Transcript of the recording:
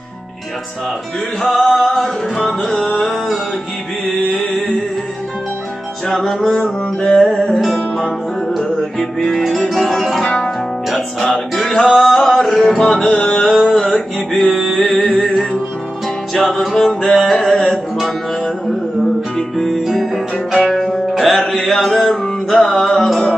Yatar gül harmanı gibi, canımın dermanı gibi. Yatar gül harmanı gibi, canımın dermanı gibi. Her yanımda.